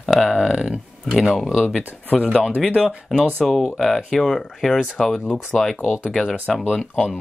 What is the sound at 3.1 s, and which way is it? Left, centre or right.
Speech, centre.